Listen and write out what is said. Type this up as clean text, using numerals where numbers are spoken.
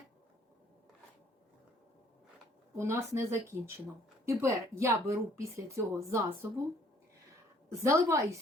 У нас не закінчено. Тепер я беру після цього засобу, заливаю.